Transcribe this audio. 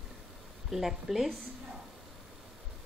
Laplace.